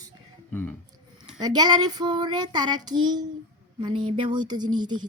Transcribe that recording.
Gallery 4-এ তারা কি মানে ব্যবহৃত জিনিস দেখেছে।